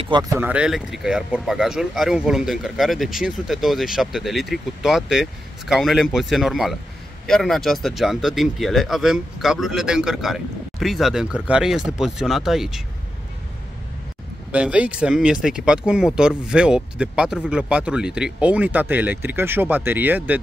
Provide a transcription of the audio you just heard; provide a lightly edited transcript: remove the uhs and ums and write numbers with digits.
Cu acționare electrică, iar portbagajul are un volum de încărcare de 527 de litri cu toate scaunele în poziție normală. Iar în această geantă din piele avem cablurile de încărcare. Priza de încărcare este poziționată aici. BMW XM este echipat cu un motor V8 de 4,4 litri, o unitate electrică și o baterie de